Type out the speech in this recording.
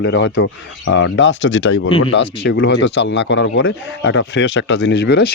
হয়তো ডাস্ট যেটাই বলবো, ডাস্ট, সেগুলো হয়তো চালনা করার পরে একটা ফ্রেশ একটা জিনিস বেরোয়।